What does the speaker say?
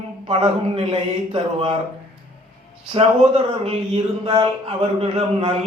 பழகும் நிலையை தருவார். சகோதரர்கள் இருந்தால் அவர்களிடம்.